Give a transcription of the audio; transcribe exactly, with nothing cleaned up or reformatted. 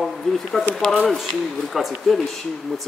Verificat în paralel și Râcațitele și M C.